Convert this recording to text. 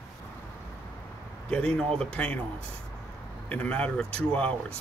Getting all the paint off in a matter of 2 hours.